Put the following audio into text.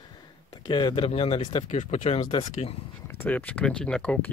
Takie drewniane listewki już pociąłem z deski. Chcę je przykręcić na kołki.